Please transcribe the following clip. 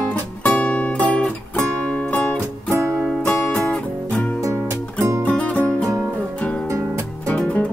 (no speech)